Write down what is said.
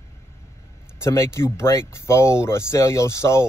To make you break, fold, or sell your soul.